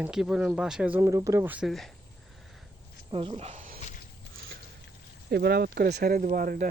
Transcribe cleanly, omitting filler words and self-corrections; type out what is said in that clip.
কি পরিমাণ বাঁশের জমির উপরে পড়ছে বাঁশগুলো। এবার আবাদ করে ছেড়ে দেবো। আর এটা।